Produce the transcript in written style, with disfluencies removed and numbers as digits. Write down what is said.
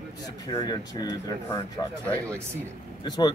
superior to their current trucks, right? It'll exceed it. This will